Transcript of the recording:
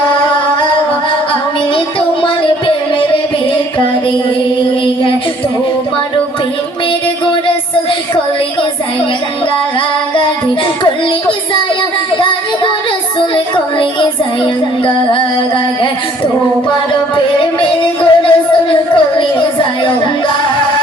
আমি তোমার প্রেমের ভিখারি, তোমার প্রেমের গোরসল কলি যায়াঙ্গা, কলি যায়াঙ্গা গোরসল কলি যায়াঙ্গা, তোমার প্রেমের গোরসল কলি যায়াঙ্গা।